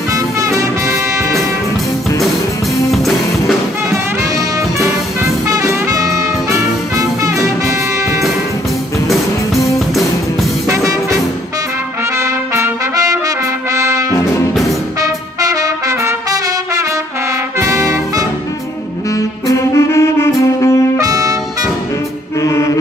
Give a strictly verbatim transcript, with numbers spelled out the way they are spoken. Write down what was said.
(no speech)